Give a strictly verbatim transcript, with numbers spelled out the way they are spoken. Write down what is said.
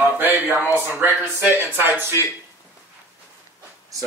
My baby, I'm on some record setting type shit. So.